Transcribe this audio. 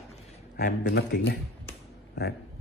Hai bên mắt kính này. Đấy.